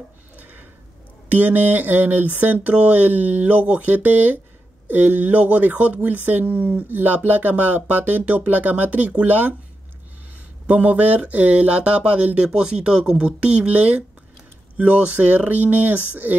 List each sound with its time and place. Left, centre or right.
0.4 s a sound: right
1.3 s speech: right
10.7 s speech: right